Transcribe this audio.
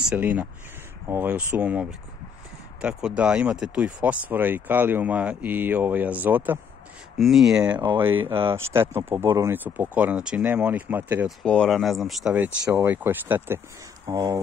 Kiselina u suvom obliku. Tako da imate tu i fosfora i kalijuma i azota. Nije štetno po borovnicu, po koren, znači nema onih materija od hlora, ne znam šta već, koje štete.